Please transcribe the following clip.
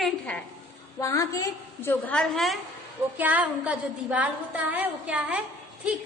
है। वहाँ के जो घर है वो क्या है, उनका जो दीवार होता है वो क्या है, थिक।